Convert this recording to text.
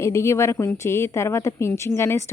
ఎదిగే వరకు ఉంచి తర్వాత పించింగ్ అనేది.